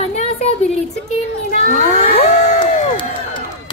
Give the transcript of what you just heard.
안녕하세요, 빌리 츠키입니다.